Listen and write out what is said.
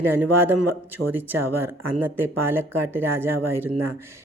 അതിനനുവാദം ചോദിച്ച അവർ അന്നത്തെ പാലക്കാട്ട് രാജാവായിരുന്ന.